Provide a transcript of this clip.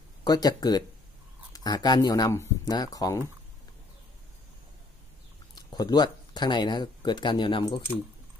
ก็จะเกิด การเหนี่ยวนำนะของ ขดลวดข้างในนะเกิดการเหนี่ยวนำก็คือ